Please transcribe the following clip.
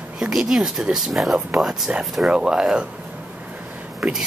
You get used to the smell of butts after a while. Pretty